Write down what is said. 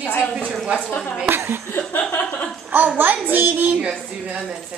You take a picture of Wes while you make it. Oh, one's eating. You guys do him and.